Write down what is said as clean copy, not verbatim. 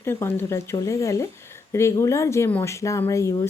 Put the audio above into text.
গন্ধটা চলে গেলে রেগুলার যে মশলা আমরা ইউজ